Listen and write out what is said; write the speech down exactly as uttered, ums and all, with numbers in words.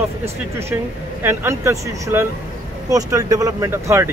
Of institution an unconstitutional Coastal Development Authority.